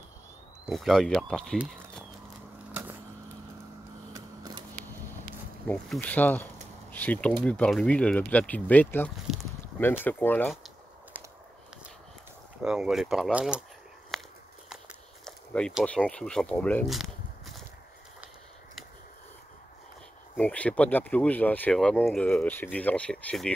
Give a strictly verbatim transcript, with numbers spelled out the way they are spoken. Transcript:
Donc là, il est reparti. Donc tout ça, c'est tondu par lui, la, la petite bête là. Même ce coin-là. Là, on va aller par là, là. Là, il passe en dessous sans problème. Donc c'est pas de la pelouse, là, c'est vraiment de, c'est des anciens, c'est des